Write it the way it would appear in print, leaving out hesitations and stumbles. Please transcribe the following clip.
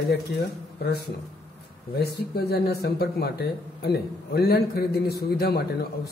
કાયદાકીય પ્રશ્નો. વૈશ્વિક બજારના સંપર્ક માટે અને ઓનલાઈન ખરીદીની સુવિધા માટેનો.